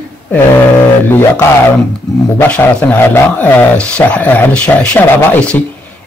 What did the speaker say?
اللي يقع مباشرة على الشارع الرئيسي.